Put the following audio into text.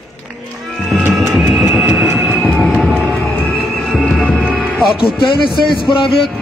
Ако те не се изправят,